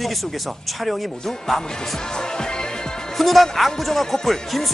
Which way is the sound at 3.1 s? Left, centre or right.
Centre.